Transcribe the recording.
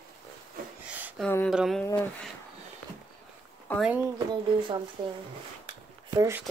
But I'm gonna do something. First.